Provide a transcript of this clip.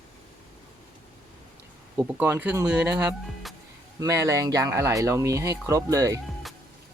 อุปกรณ์เครื่องมือนะครับ แม่แรงยางอะไหล่เรามีให้ครบเลย